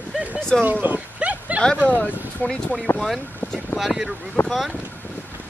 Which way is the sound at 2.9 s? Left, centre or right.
Centre.